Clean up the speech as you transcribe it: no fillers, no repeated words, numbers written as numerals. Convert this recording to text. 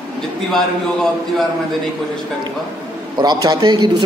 जितनी बार भी होगा उतनी बार मैं देने की कोशिश करूँगा। और आप चाहते हैं कि दूसरे